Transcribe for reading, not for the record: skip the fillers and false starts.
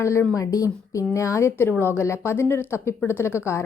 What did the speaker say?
മടിയും പിന്നെ ആദ്യത്തെ ഒരു വ്ളോഗല്ലേ, അപ്പോൾ അതിന്റെ ഒരു തപ്പിപ്പിടുത്തലൊക്കെ കാരണം.